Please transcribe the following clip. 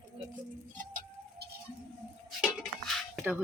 এটা।